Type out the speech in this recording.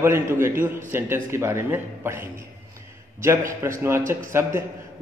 Double interrogative sentence के बारे में पढ़ेंगे। जब प्रश्नवाचक शब्द